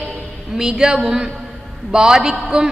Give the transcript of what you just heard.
மிகவும் பாதிக்கும்.